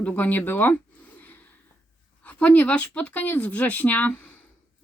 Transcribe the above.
Długo nie było, ponieważ pod koniec września.